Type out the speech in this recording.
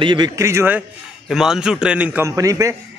ये बिक्री जो है हिमांशु ट्रेनिंग कंपनी पे।